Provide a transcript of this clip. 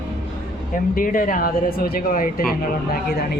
MDയുടെ ഒരു ആദരസൂചകമായിട്ട് ഞങ്ങൾ ഉണ്ടാക്കിയതാണ്.